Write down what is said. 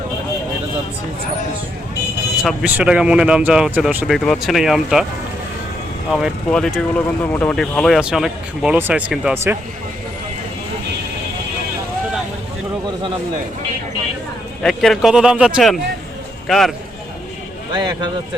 এটা যাচ্ছে 2600। 2600 টাকা মনে দাম যাওয়া হচ্ছে। দর্শক দেখতে পাচ্ছেন এই আমটা, আমের কোয়ালিটিগুলো কিন্তু মোটামুটি ভালোই আছে, অনেক বড় সাইজ কিন্তু আছে। শুরু করেছেন আপনি? এক ক্যারেট কত দাম যাচ্ছেন? কার? ভাই 1000।